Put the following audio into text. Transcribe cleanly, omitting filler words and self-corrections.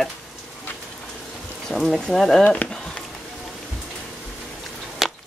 So I'm mixing that up.